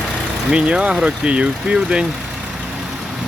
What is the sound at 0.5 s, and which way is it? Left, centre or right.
Speech, right.